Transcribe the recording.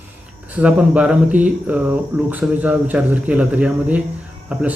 तसंच आपण बारामती लोकसभेचा विचार जर केला तर यामध्ये आपल्या.